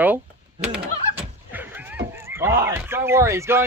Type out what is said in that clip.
Alright, don't worry, he's going.